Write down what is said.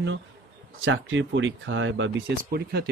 চাকরির পরীক্ষায় বা বিশেষ পরীক্ষাতে।